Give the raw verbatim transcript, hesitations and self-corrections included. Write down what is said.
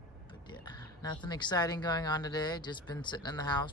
But yeah, nothing exciting going on today. Just been sitting in the house.